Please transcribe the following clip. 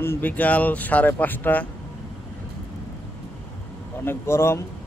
বিকাল 5:30, অনেক গরম।